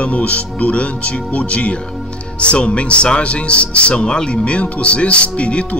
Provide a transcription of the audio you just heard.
Durante o dia. São mensagens, são alimentos espirituais.